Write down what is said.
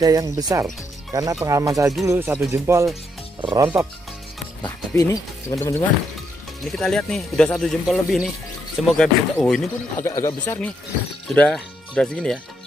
Yang besar, karena pengalaman saya dulu satu jempol rontok. Nah, tapi ini teman-teman semua, ini kita lihat nih, udah satu jempol lebih nih. Semoga bisa. Oh, ini pun agak-agak besar nih. Sudah segini ya.